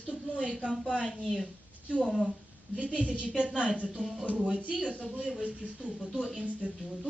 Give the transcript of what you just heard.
Вступної кампанії в цьому 2015 році, особливості вступу до інституту.